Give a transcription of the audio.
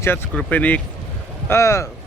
त्याच्याच कृपेने एक.